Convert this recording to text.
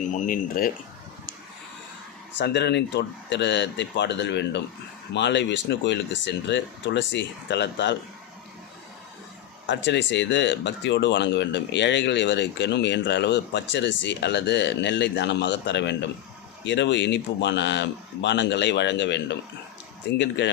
முன்னின்று சந்திரனின் தோத்திரத்தை பாடுதல் வேண்டும். மாலை விஷ்ணு கோயிலுக்கு சென்று துளசி தளத்தால் அர்ச்சனை செய்து பக்தியோடு வணங்க வேண்டும். ஏழைகள் எவருக்கேனும் இயன்ற அளவு பச்சரிசி அல்லது நெல்லை தானமாக தர வேண்டும். இரவு இனிப்பு பானங்களை வழங்க வேண்டும். திங்கட்கிழமை.